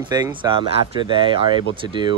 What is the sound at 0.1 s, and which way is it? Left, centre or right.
Speech, centre.